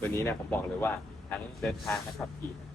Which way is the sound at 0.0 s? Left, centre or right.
Centre.